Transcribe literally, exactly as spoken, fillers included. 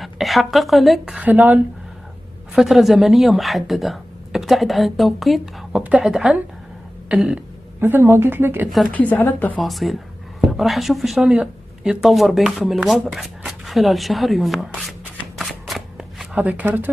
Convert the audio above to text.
يحققه لك خلال فترة زمنية محددة. ابتعد عن التوقيت وابتعد عن ال... مثل ما قلت لك التركيز على التفاصيل. وراح أشوف شلون يتطور بينكم الوضع خلال شهر يونيو. هذا كرتك.